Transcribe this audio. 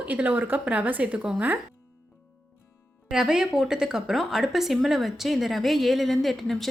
இதில் ஒரு கப் ரவை சேர்த்துக்கோங்க. ரவையை போட்டதுக்கப்புறம் அடுப்பை சிம்மில் வச்சு இந்த ரவையை 7லேருந்து 8 நிமிஷம்.